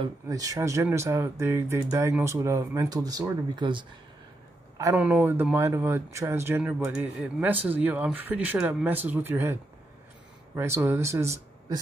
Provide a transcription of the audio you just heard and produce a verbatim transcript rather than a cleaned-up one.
These transgenders have, they, they diagnosed with a mental disorder, because I don't know the mind of a transgender, but it, it messes you. I'm pretty sure that messes with your head, right? So this is.